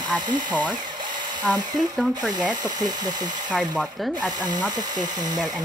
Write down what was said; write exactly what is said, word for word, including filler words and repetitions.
Ating sauce. Um, please don't forget to click the subscribe button at ang notification bell and